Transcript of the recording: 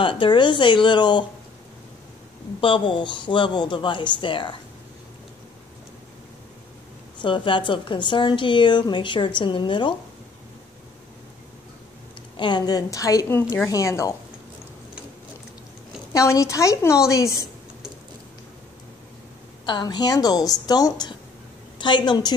There is a little bubble level device there. So if that's of concern to you, make sure it's in the middle. And then tighten your handle. Now when you tighten all these handles, don't tighten them too